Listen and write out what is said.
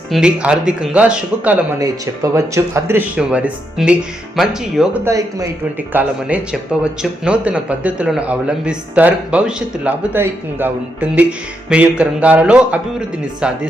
ఆర్థికంగా శుభకాలం అనే చెప్పవచ్చు. అదృష్టం వరిస్తుంది. మంచి యోగదాయకమైనటువంటి కాలం అనే చెప్పవచ్చు. నూతన పద్ధతులను అవలంబిస్తారు. భవిష్యత్తు లాభదాయకంగా ఉంటుంది. మీ యొక్క రంగాలలో అభివృద్ధిని సాధిస్తారు.